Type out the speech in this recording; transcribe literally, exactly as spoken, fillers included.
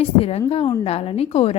స్థిరంగా ఉండాలని కోరారు.